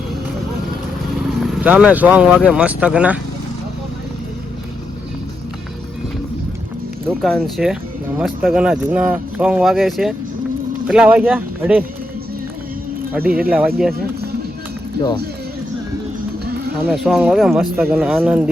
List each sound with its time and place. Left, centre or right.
1.5 s speech: centre
7.1 s speech: centre
13.1 s speech: centre
16.5 s a sound: right
16.9 s speech: centre